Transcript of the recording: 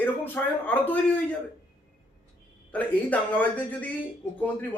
এরকম সায়ন আরো তৈরি হয়ে যাবে। তাহলে এই দাঙ্গাবাজদের যদি মুখ্যমন্ত্রী